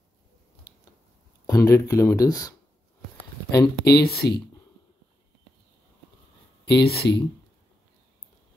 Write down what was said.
100 kilometers, and AC.